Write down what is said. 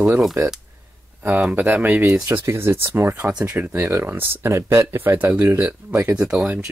A little bit, but that may be it's just because it's more concentrated than the other ones. And I bet if I diluted it like I did the lime